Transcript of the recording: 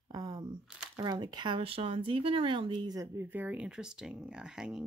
Around the cabochons, even around these, it'd be very interesting hanging.